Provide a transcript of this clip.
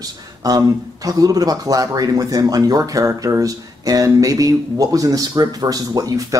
Talk a little bit about collaborating with him on your characters and maybe what was in the script versus what you felt.